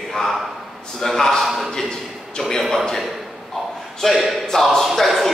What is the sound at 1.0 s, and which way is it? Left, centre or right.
Speech, centre.